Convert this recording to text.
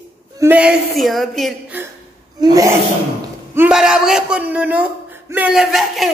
Mèsi anpil. Mèsi. M pa t ap reponn nou non, men lefètke.